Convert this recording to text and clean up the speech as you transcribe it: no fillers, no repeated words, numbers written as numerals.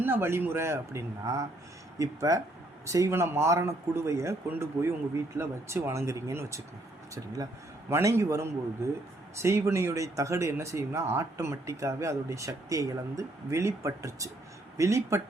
வழிமுறை அப்படின்னா, இப்போ செய்வன மாரண குடுவையை கொண்டு போய் உங்கள் வீட்டில் வச்சு வணங்குறீங்கன்னு வச்சுக்கோங்க, சரிங்களா? வணங்கி வரும்போது செய்வனையுடைய தகடு என்ன செய்யும்னா ஆட்டோமேட்டிக்காகவே அதோடைய சக்தியை இழந்து வெளிப்பட்டுருச்சு. வெளிப்பட்ட